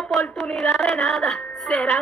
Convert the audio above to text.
Oportunidad de nada. Serán.